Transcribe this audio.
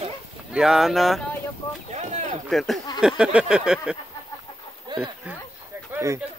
Diana. Usted.